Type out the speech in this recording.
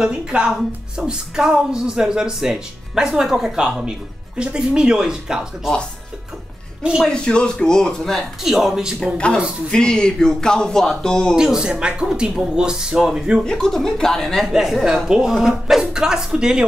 Falando em carro, são os carros do 007. Mas não é qualquer carro, amigo. Porque já teve milhões de carros. Nossa. Um mais estiloso que o outro, né? Que homem de bom Carro gosto. Anfíbio, carro voador. Deus é mais, como tem bom gosto esse homem, viu? E é conta muito cara, né? É, porra. Mas um clássico dele, eu